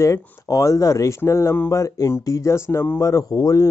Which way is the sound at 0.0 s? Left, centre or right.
Left.